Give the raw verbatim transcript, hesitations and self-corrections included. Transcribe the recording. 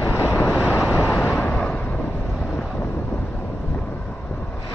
(no speech)